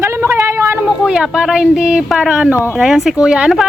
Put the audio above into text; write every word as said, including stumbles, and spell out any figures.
Galing mo kaya yung ano mo kuya para hindi parang ano. Ayan si kuya. Ano pa?